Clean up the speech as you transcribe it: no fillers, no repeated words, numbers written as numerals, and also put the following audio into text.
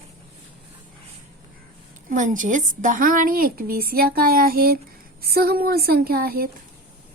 म्हणजेच 10 आणि 21 या काय आहेत? सहमूळ संख्या आहेत.